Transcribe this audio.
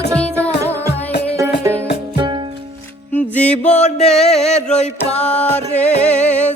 জীবনের ওই পারে।